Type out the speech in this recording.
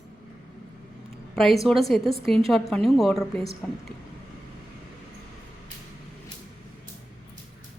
ப்ரைஸோடு சேர்த்து ஸ்க்ரீன்ஷாட் பண்ணி உங்கள் ஆர்டர் ப்ளேஸ் பண்ணிக்கலாம்.